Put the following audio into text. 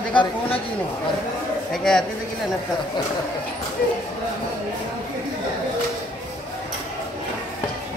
දෙකක් ඕන කියනවා. ඒක ඇතිද කියලා නැත්තම්.